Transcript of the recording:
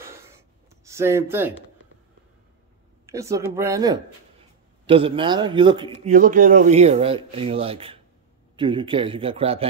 Same thing. It's looking brand new. Does it matter? You look at it over here, right? And you're like, dude, who cares? You got crap.